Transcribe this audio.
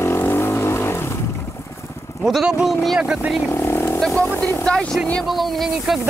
Вот это был мега дрифт. Такого дрифта еще не было у меня никогда.